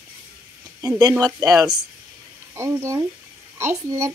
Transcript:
And then what else? And then I slept.